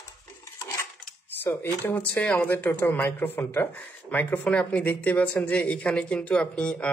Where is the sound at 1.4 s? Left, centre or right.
Left.